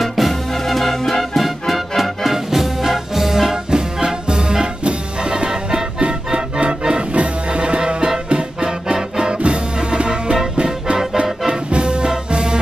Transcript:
(no speech)